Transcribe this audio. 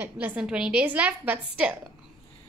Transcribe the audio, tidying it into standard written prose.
Less than 20 days left, but still.